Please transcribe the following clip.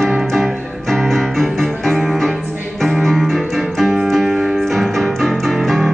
(no speech)